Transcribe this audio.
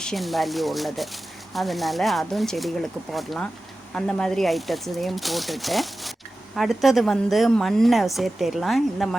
Value உள்ளது. அதனால் அதுவும் செடிகளுக்கு போடலாம். அந்த மாதிரி ஐட்டம்ஸையும் போட்டுட்டு அடுத்தது வந்து மண்ணை சேர்த்திடலாம். இந்த.